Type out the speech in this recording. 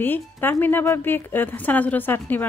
তাহমিনা ভাবি চানাচুরের চাটনি।